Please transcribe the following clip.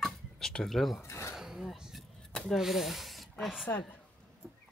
Što je vrelo? Yes. Dobro je. E sad.